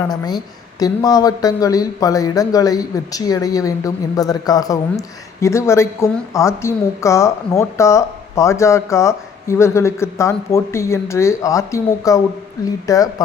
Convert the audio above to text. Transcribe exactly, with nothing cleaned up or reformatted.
காரணமே தென் மாவட்டங்களில் பல இடங்களை வெற்றியடைய வேண்டும் என்பதற்காகவும், இதுவரைக்கும் அ. தி. மு. க., நோட்டா, பா. ஜ. இவர்களுக்குத்தான் போட்டி என்று அ. தி. மு. க. உள்ளிட்ட.